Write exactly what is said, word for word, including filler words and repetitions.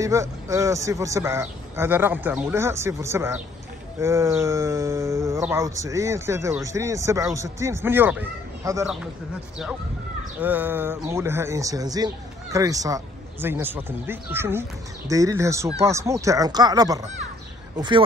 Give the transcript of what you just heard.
آه، صفر سبعة، هذا الرقم تاع مولاها صفر سبعة أربعة وتسعين ثلاثة وعشرين سبعة وستين ثمانية وأربعين، هذا الرقم الهاتف تاعو. آه، مولاها إنسان زين، كريصه زي نصرة النبي، وشنو دايرين لها soubassement تاع نقاع على برا وفيها.